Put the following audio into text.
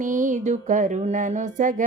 నీదు కరుణను సగ.